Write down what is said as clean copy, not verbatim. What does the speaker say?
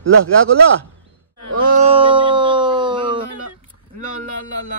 ल गएको ल। ओ। ल ल ल।